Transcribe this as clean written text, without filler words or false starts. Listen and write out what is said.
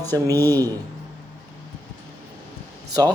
จะมี 2